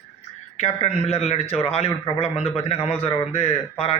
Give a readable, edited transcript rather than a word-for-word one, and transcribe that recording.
Captain மில்லரில் நடித்த ஒரு Hollywood பிரபலம் வந்து பார்த்தீங்கன்னா கமல் சாரை வந்து பாராட்டி.